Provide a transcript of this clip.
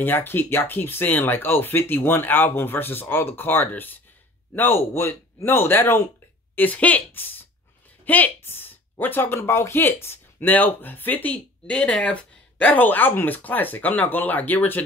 And y'all keep saying like, oh, 51 album versus all the Carters. No, what? No, that don't. It's hits. Hits. We're talking about hits. Now, 50 did have, that whole album is classic. I'm not gonna lie. Get Rich or